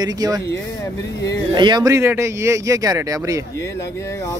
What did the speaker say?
किया हुआ है? ये अमरी रेट है। ये क्या रेट है अमरी? ये लग जाएगा।